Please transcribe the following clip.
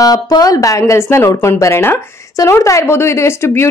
Pearl bangles ನ ನೋಡ್ಕೊಂಡ್ ಬರೋಣ. ಸೊ ನೋಡ್ತಾ ಇರ್ಬೋದು, ಇದು ಎಷ್ಟು.